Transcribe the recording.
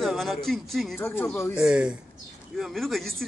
Vana King King ikoko. Minuka history.